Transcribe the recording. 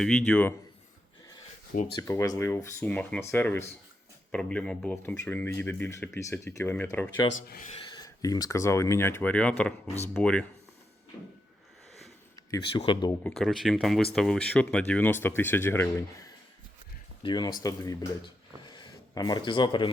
Відео. Хлопці повезли його в Сумах на сервіс. Проблема була в тому, що він не їде більше 50 км в час. Їм сказали міняти варіатор в зборі і всю ходовку. Короче, їм там виставили счет на 90 тисяч гривень. 92, блядь. Амортизатори.